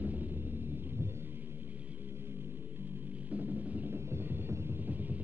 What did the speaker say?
(no speech)